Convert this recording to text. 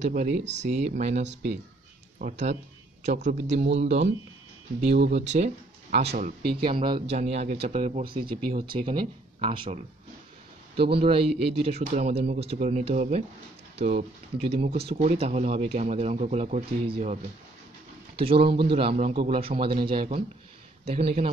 পারি C minus P, অর্থাৎ চক্রবৃদ্ধি মূলধন বিয়োগ হচ্ছে আসল। পিকে আমরা জানি, আগের চ্যাপ্টারে পড়ছি যে পি হচ্ছে এখানে আসল। তো বন্ধুরা, এই দুইটা সূত্র আমাদের মুখস্থ করে নিতে হবে। তো যদি মুখস্থ করি তাহলে হবে কি, আমাদের অঙ্কগুলো করতে ইজি হবে। তো চলুন বন্ধুরা, আমরা অঙ্কগুলো সমাধানে যাই এখন। দেখেন এখানে।